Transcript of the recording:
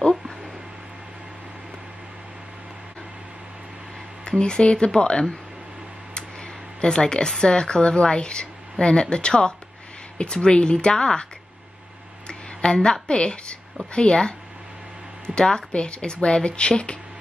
Oh, can you see at the bottom? There's like a circle of light. Then at the top, it's really dark. And that bit up here, the dark bit, is where the chick